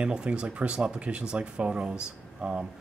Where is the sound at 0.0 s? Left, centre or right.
Right.